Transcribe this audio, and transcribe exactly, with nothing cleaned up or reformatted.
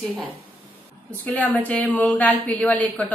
है। उसके लिए हमें चाहिए मूंग दाल पीली वाली एक कटोरी।